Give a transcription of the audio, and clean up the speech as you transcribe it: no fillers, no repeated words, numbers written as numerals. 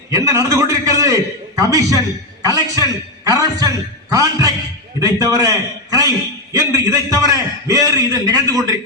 என்ன நடந்து கொண்டிருக்கிறது? Commission, collection, corruption, contract, இதை தவிர கிரைம் என்று இதை தவிர வேறு இது நிகழ்ந்து கொண்டிருக்கிறது.